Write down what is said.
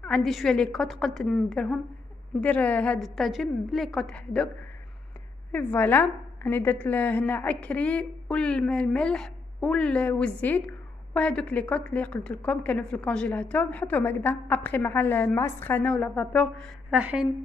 عندي شوية les côtes، قلت نديرهم، ندير هاد الطاجين ب les côtes هادوك. Voilà، راني درت هنا عكري والملح والزيت وهادوك les côtes اللي قلت لكم كانوا في ال congélateur، نحطهم هكذا après مع السخانه و la vapeur رايحين.